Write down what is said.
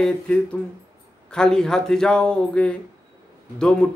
थे तुम खाली हाथ जाओगे, दो मुट्ठी।